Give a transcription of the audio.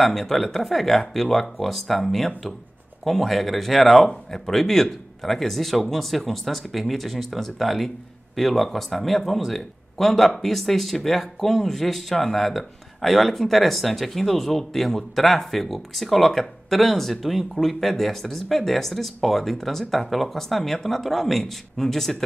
Olha, trafegar pelo acostamento, como regra geral, é proibido. Será que existe alguma circunstância que permite a gente transitar ali pelo acostamento? Vamos ver. Quando a pista estiver congestionada. Aí olha que interessante, aqui ainda usou o termo tráfego, porque se coloca trânsito, inclui pedestres, e pedestres podem transitar pelo acostamento naturalmente. Não disse